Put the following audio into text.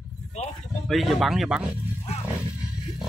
เฮ้ยอย่าบังอย่าบัง